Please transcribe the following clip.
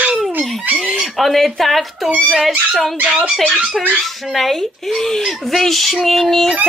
Dziennie. One tak tu wrzeszczą do tej pysznej, wyśmienitej.